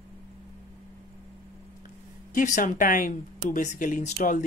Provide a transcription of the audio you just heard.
Give some time to basically install